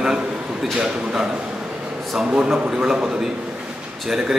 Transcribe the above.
കൂട്ടിച്ചേർത്തുകൊണ്ടാണ് സമ്പൂർണ്ണ കുടിവെള്ള പദ്ധതി ചേലക്കര.